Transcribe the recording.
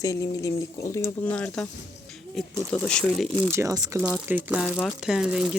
50 milimlik oluyor bunlarda. Evet, burada da şöyle ince askılı atletler var. Ten rengi.